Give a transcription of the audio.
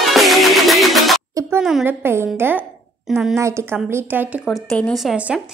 ഇപ്പോൾ നമ്മുടെ പെയിൻറ്റ് നന്നായിട്ട് കംപ്ലീറ്റ് ആയിട്ട് കൊടുത്തതിന് ശേഷം.